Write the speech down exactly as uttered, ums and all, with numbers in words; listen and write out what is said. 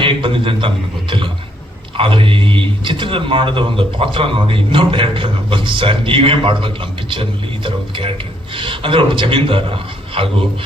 ಹೇಗೆ ಬಂದಿದೆ ಅಂತ ನನಗೆ ಗೊತ್ತಿಲ್ಲ. ಆದರೆ ಈ ಚಿತ್ರದಲ್ಲಿ ಮಾಡಿದ ಒಂದು ಪಾತ್ರ ನೋಡಿ ಇನ್ನೊಬ್ಬ ಡೈರೆಕ್ಟರ್ ಬಂದು, "ಸರ್, ನೀವೇ ಮಾಡ್ಬೇಕು ನಮ್ಮ ಪಿಕ್ಚರ್ನಲ್ಲಿ ಈ ಥರ ಒಂದು ಕ್ಯಾರೆಕ್ಟರ್." ಅಂದರೆ ಒಬ್ಬ ಜಮೀನ್ದಾರ ಹಾಗೂ.